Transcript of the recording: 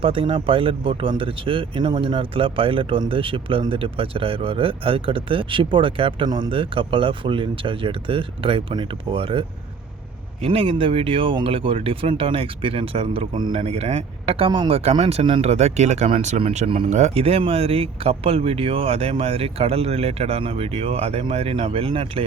பார்த்தீங்கன்னா pilot boat வந்துருச்சு. இன்னும் கொஞ்ச நேரத்தில் பைலட் வந்து ஷிப்லேருந்து டிபார்ச்சர் ஆயிடுவார். அதுக்கடுத்து ஷிப்போட கேப்டன் வந்து கப்பலை ஃபுல் இன்சார்ஜ் எடுத்து டிரைவ் பண்ணிட்டு போவார். இன்றைக்கி இந்த வீடியோ உங்களுக்கு ஒரு டிஃப்ரெண்ட்டான எக்ஸ்பீரியன்ஸாக இருந்திருக்கும்னு நினைக்கிறேன். மறக்காமல் உங்கள் கமெண்ட்ஸ் என்னன்றதை கீழே கமெண்ட்ஸில் மென்ஷன் பண்ணுங்கள். இதே மாதிரி கப்பல் வீடியோ, அதே மாதிரி கடல் ரிலேட்டடான வீடியோ, அதே மாதிரி நான் வெளிநாட்டில்.